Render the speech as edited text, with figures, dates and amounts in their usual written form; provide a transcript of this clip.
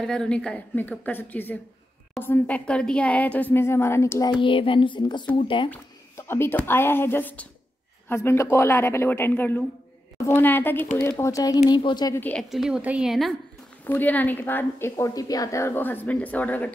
होने का है, मेकअप का सब चीज़ें। बॉक्स पैक कर दिया है, तो इसमें से हमारा निकला है ये वेनुसिन का सूट है। तो अभी तो आया है जस्ट, हस्बैंड का कॉल आ रहा है, पहले वो अटेंड कर लूँ। फ़ोन आया था कि कुरियर पहुँचा है कि नहीं पहुँचा है, क्योंकि एक्चुअली होता ही है ना, कुरियर आने के बाद एक OTP आता है और वो हस्बैंड जैसे ऑर्डर करते।